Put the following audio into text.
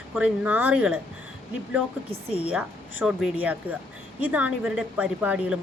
കുറേ നാറികൾ lip lock kiss ചെയ്യുക, short video ആക്കുക, ഇതാണ് ഇവരുടെ പരിപാടികൾ.